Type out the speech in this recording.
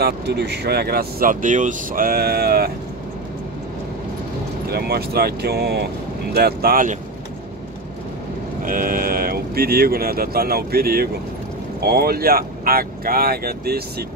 Tudo jóia, graças a Deus. Queria mostrar aqui um detalhe. O perigo, né? Detalhe não, o perigo. Olha a carga desse